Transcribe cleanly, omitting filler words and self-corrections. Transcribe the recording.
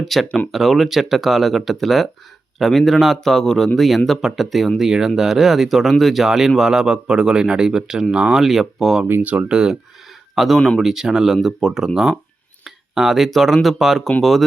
சட்டம், ரவுலட் சட்ட காலகட்டத்தில் ரவீந்திரநாத் தாகூர் வந்து எந்த பட்டத்தை வந்து இழந்தார், அதை தொடர்ந்து ஜாலியன் வாலாபாக் படுகொலை நடைபெற்ற நாள் எப்போ அப்படின்னு சொல்லிட்டு அதுவும் நம்மளுடைய சேனலில் வந்து போட்டிருந்தோம். அதை தொடர்ந்து பார்க்கும்போது.